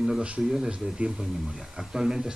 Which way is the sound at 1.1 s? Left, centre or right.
Centre.